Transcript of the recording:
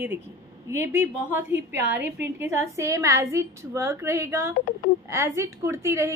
ये देखिए, ये भी बहुत ही प्यारे प्रिंट के साथ same as it work रहेगा, एज it kurti रहेगी।